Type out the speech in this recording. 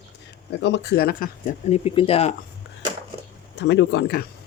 แล้วก็มะเขือนะคะเดี๋ยวอันนี้พี่กวินจะ ทำให้ดูก่อนค่ะ